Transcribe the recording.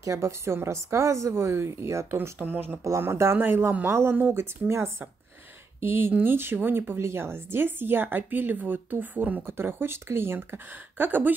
Обо всем рассказываю и о том, что можно поломать. Да она и ломала ноготь в мясо. И ничего не повлияло. Здесь я опиливаю ту форму, которую хочет клиентка. Как обычно,